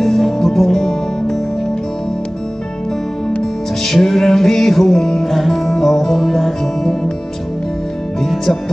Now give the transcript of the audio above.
På båt. Ta tjuren vid hornen och hålla dem åt. Lita på.